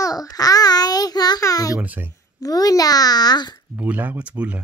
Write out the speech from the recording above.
Oh, hi. Hi. What do you want to say? Bula. Bula? What's bula?